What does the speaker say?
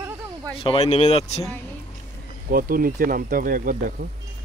সবাই নেমে যাচ্ছে। কত নিচে নামতে হবে একবার দেখো।